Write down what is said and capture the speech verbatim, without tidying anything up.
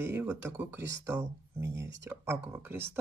И вот такой кристалл у меня есть, аквакристалл.